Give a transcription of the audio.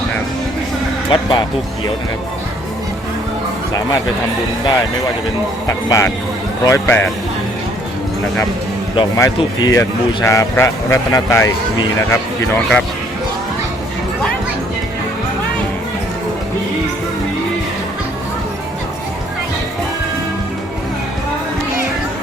นะครับ วัดป่าภูเขียวนะครับ สามารถไปทำบุญได้ไม่ว่าจะเป็นตักบาตร108นะครับ ดอกไม้ธูปเทียนบูชาพระรัตนตรัยมีนะครับพี่น้องครับ